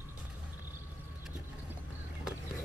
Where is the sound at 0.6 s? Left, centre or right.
Centre.